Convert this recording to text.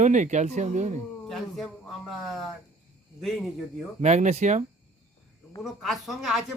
দেওনি calcium দেওনি? Calcium আমরা দিইনি যদিও। ম্যাগনেসিয়াম কোনো কাজ সঙ্গে আছে।